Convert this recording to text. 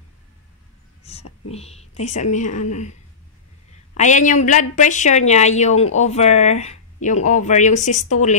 Sa mi, tay sa mi ano. Ayan yung blood pressure niya, yung over, yung systolic.